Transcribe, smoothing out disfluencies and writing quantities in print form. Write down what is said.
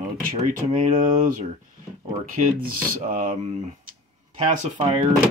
Cherry tomatoes or kids' pacifiers.